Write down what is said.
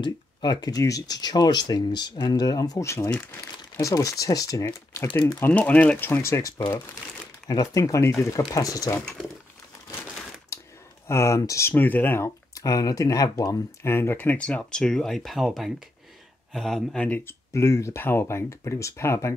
I could use it to charge things. And unfortunately, as I was testing it, I'm not an electronics expert, and I think I needed a capacitor to smooth it out, and I didn't have one, and I connected it up to a power bank, and it blew the power bank, but it was a power bank.